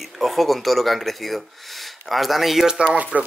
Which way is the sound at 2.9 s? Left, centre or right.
Right.